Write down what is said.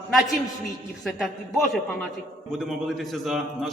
На цім світі все таки. Боже, поможи. Будемо молитися за наш.